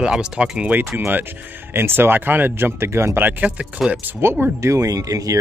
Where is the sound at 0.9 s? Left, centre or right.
Right.